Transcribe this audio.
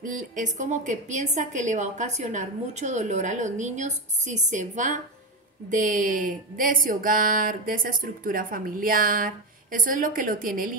Es como que piensa que le va a ocasionar mucho dolor a los niños si se va de ese hogar, de esa estructura familiar. Eso es lo que lo tiene.